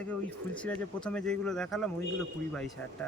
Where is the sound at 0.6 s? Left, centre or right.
Centre.